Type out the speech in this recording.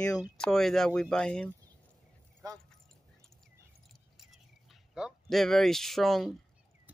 New toy that we buy him. Come. Come. They're very strong.